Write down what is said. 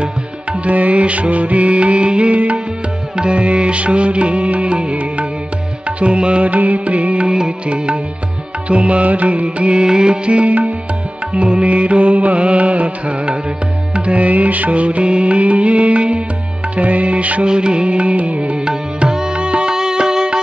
দেয় সরিয়ে, দেয় সরিয়ে। তোমারি প্রীতি তোমারি গীতি মনের আধার দেয় সরিয়ে, দেয় সরিয়ে।